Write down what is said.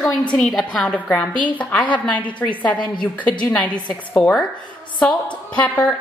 You're going to need a pound of ground beef. I have 93.7. You could do 96.4. Salt, pepper,